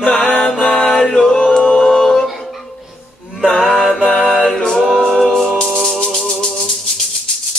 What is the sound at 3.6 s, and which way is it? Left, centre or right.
Music, centre.